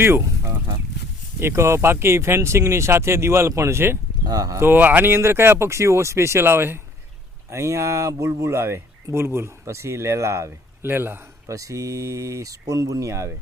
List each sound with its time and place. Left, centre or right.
0.0 s speech: right
4.3 s speech: right
4.5 s speech: right
11.5 s speech: right